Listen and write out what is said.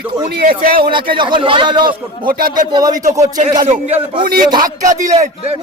উনি এসে ওনাকে যখন বলা হলো ভোটারদের প্রভাবিত করছেন কেন, উনি ধাক্কা দিলেন।